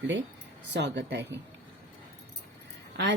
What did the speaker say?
आपले स्वागत आहे. आज.